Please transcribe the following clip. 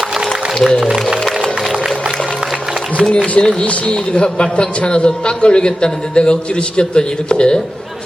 네. 이승경 씨는 이 시가 마땅치 않아서 딴 걸 내겠다는데 내가 억지로 시켰더니 이렇게.